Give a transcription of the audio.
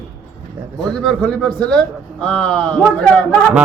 মজিবের খলিফার ছেলে।